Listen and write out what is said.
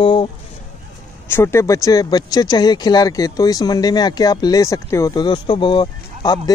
छोटे बच्चे बच्चे चाहिए खिलार के, तो इस मंडी में आके आप ले सकते हो। तो दोस्तों, आप।